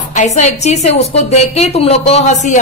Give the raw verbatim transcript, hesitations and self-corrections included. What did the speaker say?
ऐसा एक चीज है, उसको देख के तुम लोग को हंसी।